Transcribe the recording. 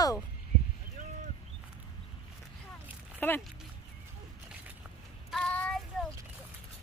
Come on.